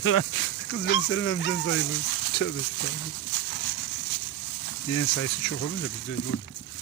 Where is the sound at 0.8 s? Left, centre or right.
Left.